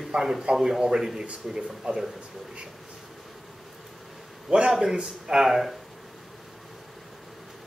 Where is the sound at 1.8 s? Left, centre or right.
Right.